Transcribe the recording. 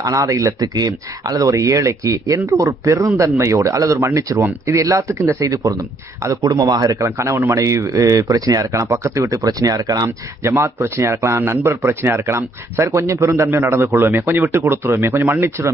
அனாதை இல்லத்துக்கு அல்லது ஒரு ஏழைக்கு என்று ஒரு பெருந்தன்மையோடு அல்லது ஒரு மன்னிச்சிருவோம். இது எல்லாத்துக்கும் இந்த செய்தி பொருந்தும். அது குடும்பமாக இருக்கலாம், கணவன் மனைவி பிரச்சனையா இருக்கலாம், பக்கத்து வீட்டு பிரச்சனையா இருக்கலாம், ஜமாத் பிரச்சனையா இருக்கலாம், நண்பர் பிரச்சனையா இருக்கலாம். சரி, கொஞ்சம் பெருந்தன்மையோடு நடந்து கொள்வோமே, கொஞ்சம் விட்டு கொடுத்துருவோமே, கொஞ்சம் மன்னிச்சிருவோமே.